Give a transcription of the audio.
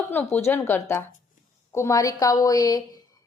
નું પૂજન કરતા. કુમારિકાઓએ.